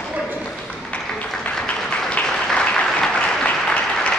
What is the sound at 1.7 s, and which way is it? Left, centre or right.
Applause, left.